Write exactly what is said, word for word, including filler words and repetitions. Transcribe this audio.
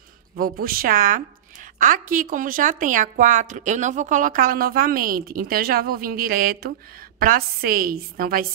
Vou puxar. Aqui, como já tem a quatro, eu não vou colocá-la novamente. Então, eu já vou vir direto pra seis. Então, vai ser.